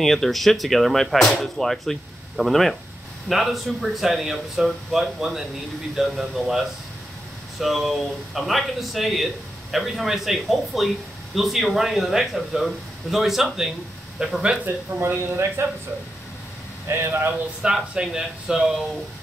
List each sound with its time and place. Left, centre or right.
0.0 s a man's voice: centre
15.0 s a man's voice: right
16.8 s speech: right
17.6 s speech: centre